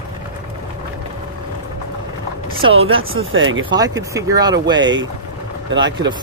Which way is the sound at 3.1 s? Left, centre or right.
Right.